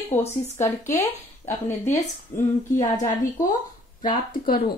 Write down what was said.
कोशिश करके अपने देश की आज़ादी को प्राप्त करो।